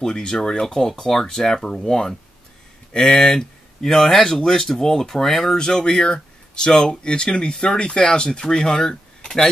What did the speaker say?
Of these already. I'll call it Clark Xapper 1. And, you know, it has a list of all the parameters over here. So it's going to be 30,300. Now,